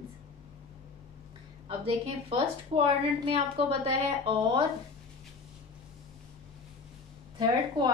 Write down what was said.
अब देखें first quadrant में आपको पता है और थर्ड।